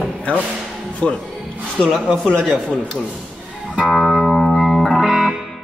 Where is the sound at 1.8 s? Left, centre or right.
Centre.